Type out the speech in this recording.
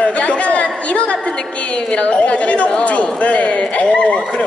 약간 인어 같은 느낌이라고 생각을 해서. 인어공주. 네. 그래요.